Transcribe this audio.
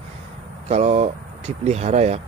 kalau dipelihara ya.